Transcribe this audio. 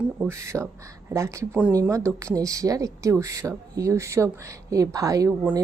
উৎসব। রাখি পূর্ণিমা দক্ষিণ এশিয়ার একটি উৎসব। এই উৎসব ভাই ও বোনের।